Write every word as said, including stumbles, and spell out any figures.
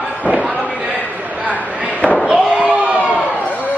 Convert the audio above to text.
Halloween Ends. God dang.